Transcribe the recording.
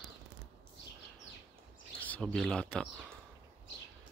Sobie lata.